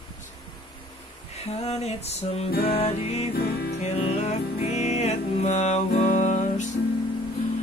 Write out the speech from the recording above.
I need somebody who can love me at my worst.